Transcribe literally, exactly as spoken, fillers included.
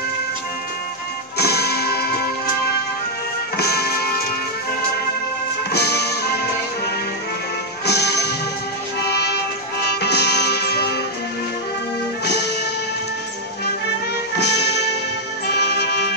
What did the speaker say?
(no speech)